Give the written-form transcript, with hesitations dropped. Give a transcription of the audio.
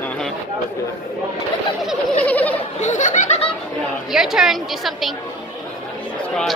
Your turn. Do something. Subscribe.